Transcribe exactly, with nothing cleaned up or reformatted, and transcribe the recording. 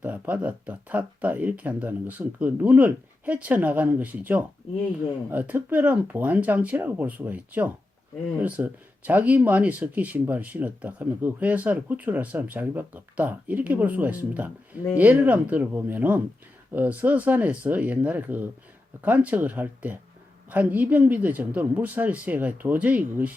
받았다, 탔다 이렇게 한다는 것은 그 눈을 헤쳐나가는 것이죠. 예, 예. 어, 특별한 보안 장치라고 볼 수가 있죠. 예. 그래서 자기만이 스키 신발을 신었다 하면 그 회사를 구출할 사람 자기밖에 없다. 이렇게 볼 수가 있습니다. 네. 예를 한번 들어보면은 어, 서산에서 옛날에 그 간척을 할 때 한 이백 미터 정도는 물살이 세가 도저히 그것이